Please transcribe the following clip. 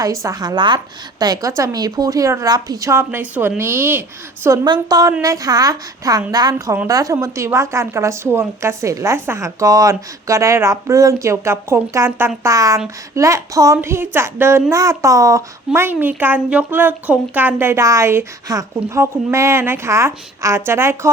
ยสหรัฐ แต่ก็จะมีผู้ที่รับผิดชอบในส่วนนี้ ส่วนเบื้องต้นนะคะ ทางด้านของรัฐมนตรีว่าการกระทรวงเกษตรและสหกรณ์ก็ได้รับเรื่องเกี่ยวกับโครงการต่างๆ และพร้อมที่จะเดินหน้าต่อ ไม่มีการยกเลิกโครงการใด ๆ หากคุณพ่อคุณแม่นะคะ อาจจะได้ข้อ